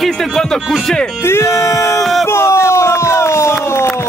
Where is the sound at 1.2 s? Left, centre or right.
Left.